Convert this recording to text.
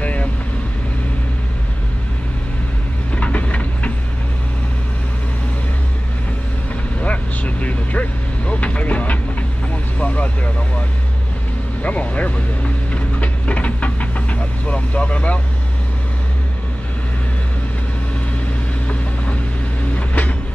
Can. That should do the trick. Oh, maybe not. One spot right there I don't like. Come on, there we go. That's what I'm talking about.